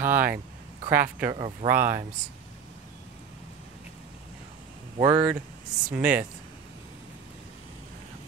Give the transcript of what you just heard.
Time, crafter of rhymes. Wordsmith.